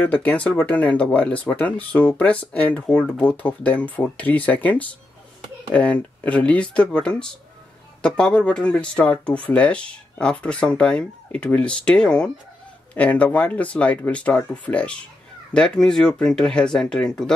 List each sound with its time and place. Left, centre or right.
0.0 s speech: centre